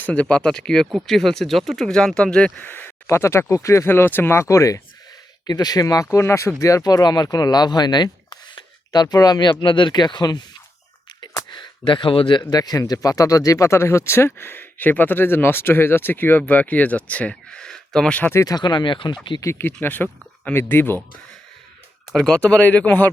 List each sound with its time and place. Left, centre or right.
0.0 s speech: centre
2.6 s speech: left
5.5 s speech: left
9.5 s speech: left
11.5 s speech: left; by 18.2 s centre
18.4 s speech: left
19.5 s speech: left
22.1 s speech: centre
22.4 s speech: centre